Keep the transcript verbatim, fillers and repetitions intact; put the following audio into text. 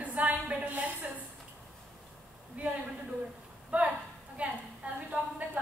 Design better lenses, we are able to do it. But again, as we talked in the class,